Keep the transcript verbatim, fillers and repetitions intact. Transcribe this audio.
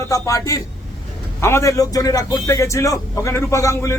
পার্টির আমাদের লোকজনেরা করতে গেছিল, ওখানে রূপা গাঙ্গুলির।